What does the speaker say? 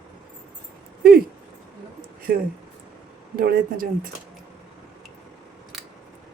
होय, डोळे आहेत ना जिवंत.